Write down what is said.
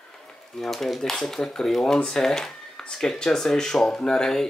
यहाँ पे आप देख सकते हैं क्रेयॉन्स है, स्केचेस है, शॉर्पनर है।